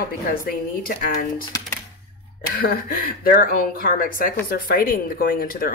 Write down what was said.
Because they need to end their own karmic cycles. They're fighting going into their